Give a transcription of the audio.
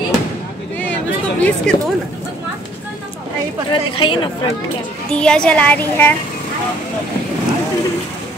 उसको 20 के दो ना। थोड़ा दिखाइए ना फ्रंट कैम। दिया जला रही है।